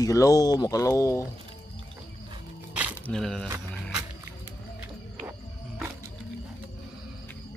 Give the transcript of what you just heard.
គីឡូ 1គីឡូនេះ។